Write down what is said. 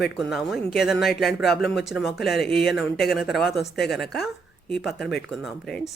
పెట్టుకుందాము. ఇంకేదన్నా ఇట్లాంటి ప్రాబ్లం వచ్చిన మొక్కలు ఏమైనా ఉంటే కనుక తర్వాత వస్తే కనుక ఈ పక్కన పెట్టుకుందాం ఫ్రెండ్స్.